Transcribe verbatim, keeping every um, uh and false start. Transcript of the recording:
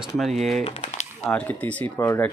Customer ये आज की तीसरी प्रोडक्ट।